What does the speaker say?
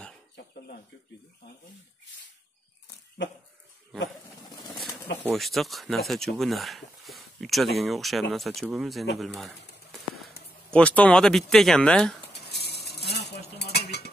Kattadan ko'p edi. Qo'shtiq nasa chubi nar. Uchadiganga o'xshayapti nasa chubimiz, endi bilmadim. Qo'shtiq moda bitta ekanda. Ha, qo'shtiq moda bitta.